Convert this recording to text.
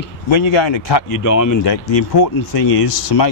When you're going to cut your Diamondek, the important thing is to make